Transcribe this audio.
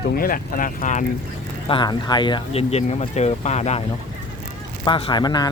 ตรงนี้แหละธนาคารทหารไทยอะเย็นๆก็มาเจอป้าได้เนาะ ป้าขายมานาน